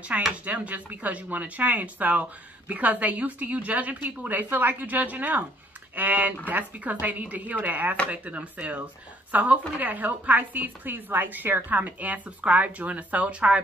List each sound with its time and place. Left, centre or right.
0.1 s a woman's voice: right